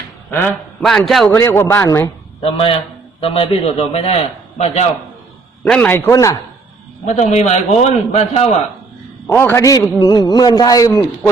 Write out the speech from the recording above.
ฮะ บ้านเช่าเขาเรียกว่าบ้านไหม ทำไมอะทำไมพี่ตรวจสอบไม่ได้อะบ้านเช่า นั่นหมายคนอ่ะ ไม่ต้องมีหมายค้นบ้านเช่าอ่ะ อ๋อคดีเมืองไทยกฎ